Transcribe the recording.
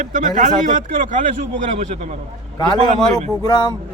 તમે કાલની વાત કરો, કાલે શું પ્રોગ્રામ હશે તમારો? કાલે અમારો પ્રોગ્રામ.